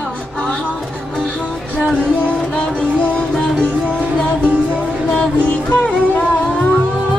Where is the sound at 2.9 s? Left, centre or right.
Left.